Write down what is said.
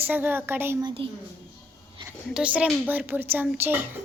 सगळं कढईमध्ये. दुसरे भरपूर चमचे.